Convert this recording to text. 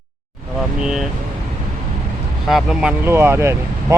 แต่ว่ามี คราบน้ำมันรั่วด้วยนี่พอ